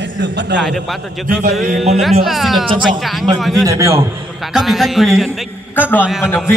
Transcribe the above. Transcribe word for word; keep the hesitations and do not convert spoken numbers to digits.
Giải được ban tổ chức. Vì vậy, một lần nữa xin được trân trọng kính mời quý vị đại biểu, các vị khách quý, các đoàn vận động viên.